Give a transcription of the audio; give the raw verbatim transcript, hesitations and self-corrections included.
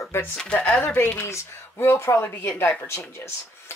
But the other babies will probably be getting diaper changes.